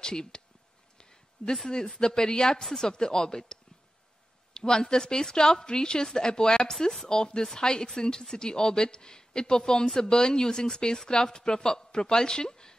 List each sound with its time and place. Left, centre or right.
0.0 s a woman's voice: left
0.9 s a sound: left
2.0 s a woman's voice: left
4.6 s a woman's voice: centre
6.6 s a woman's voice: centre